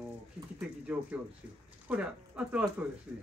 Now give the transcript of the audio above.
危機的状況ですよ。これは後々ですね。